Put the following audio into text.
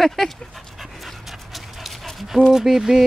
Beau bébé.